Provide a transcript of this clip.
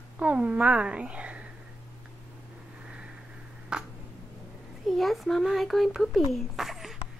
Oh my. Yes, Mama, I going poopies.